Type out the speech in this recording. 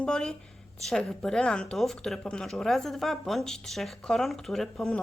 Symboli, trzech brylantów, które pomnożą razy 2, bądź trzech koron, które pomnożą.